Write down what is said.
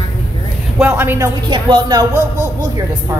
Well, I mean, no, we can't. Well, no, we'll hear this part.